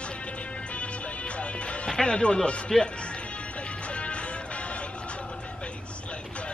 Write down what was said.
I kind of do a little skip.